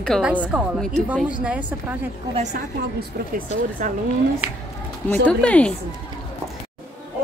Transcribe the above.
Da escola. E vamos nessa para a gente conversar com alguns professores, alunos. Muito bem. Isso.